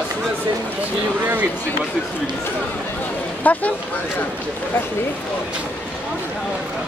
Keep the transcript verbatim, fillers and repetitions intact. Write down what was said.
Senin şeyi buraya mı getirsek? Masa üstü bilgisayarı. Bakayım. Bakayım.